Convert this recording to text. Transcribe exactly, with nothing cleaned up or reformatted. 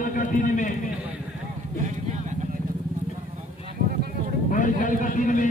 का दिन में और कल का दिन में।